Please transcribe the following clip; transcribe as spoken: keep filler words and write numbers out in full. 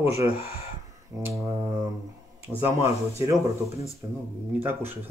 Тоже э, замажу эти ребра, то, в принципе, ну, не так уж и